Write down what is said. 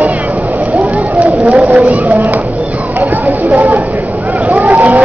8番。